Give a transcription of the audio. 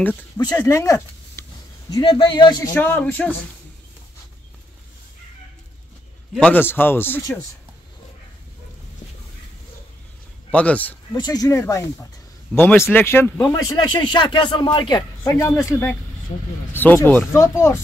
Length. وٕچھ حظ لینگتھ۔ جُنید بھائی، یہِ حظ چھِ شال، وٕچھ حظ۔ پَکھ حظ، ہاو حظ۔ وٕچھ حظ۔ پَکھ حظ۔ وٕچھ حظ جُنید بھائی پَتہٕ۔ Bombay selection. Bombay selection, Shah Faisal market, Punjab national bank. Sopore. Sopore.